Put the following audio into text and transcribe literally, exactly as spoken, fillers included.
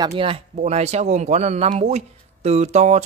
Như này, bộ này sẽ gồm có là năm mũi từ to.